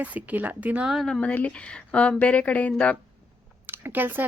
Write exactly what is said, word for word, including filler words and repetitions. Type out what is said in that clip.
ಸಿಕ್ಕಿಲ್ಲ. ದಿನಾ ನಮ್ಮ ಮನೇಲಿ ಬೇರೆ ಕಡೆಯಿಂದ ಕೆಲಸ.